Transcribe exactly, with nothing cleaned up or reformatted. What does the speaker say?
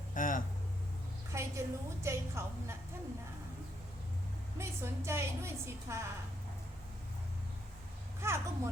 อ่า ใครจะรู้ใจเขานะท่านหนา ไม่สนใจด้วยสิครา ข้าก็หมด